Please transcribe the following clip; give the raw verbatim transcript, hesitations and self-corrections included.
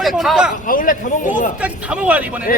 다 원래 다 먹는 거야. 소스까지 다 먹어야 돼, 이번에.